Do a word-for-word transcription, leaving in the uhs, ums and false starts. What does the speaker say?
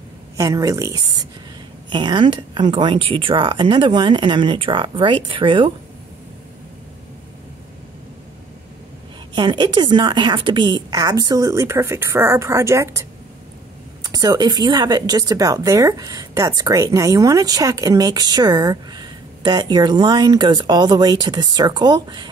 and release. And I'm going to draw another one, and I'm gonna draw it right through. And it does not have to be absolutely perfect for our project. So if you have it just about there, that's great. Now you wanna check and make sure that your line goes all the way to the circle.